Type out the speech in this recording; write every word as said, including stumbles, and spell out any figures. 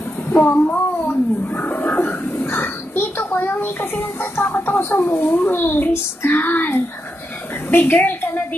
Mama, dito ko lang eh kasi natatakot ako sa mumu eh. Crystal, big girl ka na.